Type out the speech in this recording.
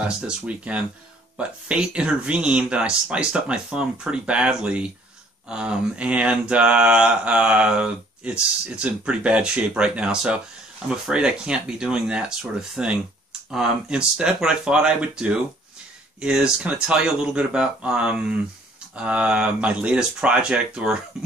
This weekend, but fate intervened and I sliced up my thumb pretty badly, and it's in pretty bad shape right now, so I'm afraid I can't be doing that sort of thing. Instead, what I thought I would do is kind of tell you a little bit about my latest project, or